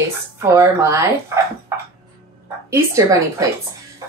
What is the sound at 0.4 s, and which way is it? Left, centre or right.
Speech, centre.